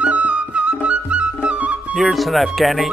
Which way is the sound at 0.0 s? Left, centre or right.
Right.